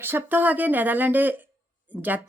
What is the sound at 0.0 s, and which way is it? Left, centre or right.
Speech, right.